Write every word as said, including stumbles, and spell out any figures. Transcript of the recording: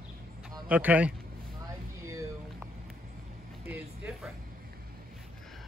On the Okay. My view is different.